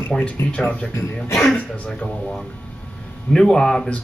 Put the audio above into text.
Point to each object in the input list as I go along. Newobj is